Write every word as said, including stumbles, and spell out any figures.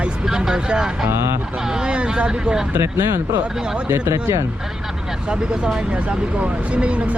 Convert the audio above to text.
Speaking daw siya. Ah, Eh ngayon, sabi ko, threat na yun, bro. Sabi niya, oh, Death threat yan. Sabi ko sa kanya, sabi ko, sino yung nagsabi?